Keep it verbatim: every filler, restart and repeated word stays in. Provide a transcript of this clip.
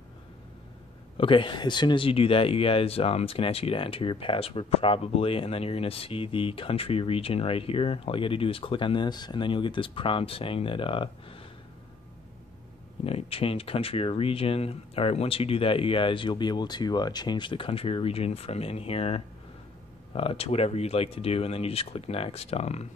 Okay, as soon as you do that, you guys, um, it's gonna ask you to enter your password probably, and then you're gonna see the country region right here. All you gotta do is click on this, and then you'll get this prompt saying that, uh, you know, change country or region. All right, once you do that, you guys, you'll be able to, uh, change the country or region from in here, uh, to whatever you'd like to do, and then you just click next. Um,